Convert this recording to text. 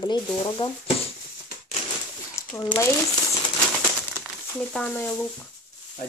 Рублей, дорого. Лейс, сметана и лук.